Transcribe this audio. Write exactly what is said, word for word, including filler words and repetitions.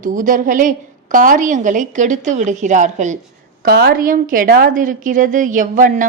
தூதர்களே காரியங்களைக் கெடுத்து விடுகிறார்கள். காரியம் கெடாதிருக்கிறது எவ்வண்ணம்?